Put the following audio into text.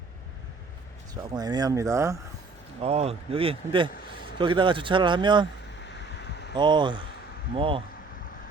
조금 애매합니다. 여기 근데 저기다가 주차를 하면 뭐.